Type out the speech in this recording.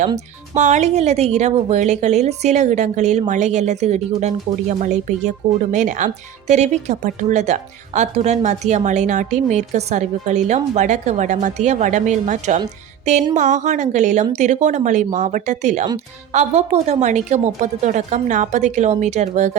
மாலை அல்லது இரவு வேளைகளில் சில இடங்களில் மழை அல்லது இடியுடன் கூடிய மழை பெய்யக்கூடும் என தெரிவிக்கப்பட்டுள்ளது. அத்துடன் மத்திய மலைநாட்டின் மேற்கு சரிவுகளிலும் வடக்கு, வடமத்திய, வடமேல் மற்றும் தென் மாகாணங்களிலும் திருகோணமலை மாவட்டத்திலும் அவ்வப்போது மணிக்கு 30 தொடக்கம் 40 கிலோமீட்டர் வேக.